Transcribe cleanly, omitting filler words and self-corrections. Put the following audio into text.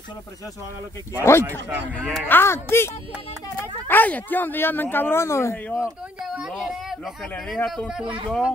Solo precioso, haga lo que quiera. ¡Ay! Aquí. Ay, aquí donde ya me encabrono. No, lo que le dije a Tuntún yo.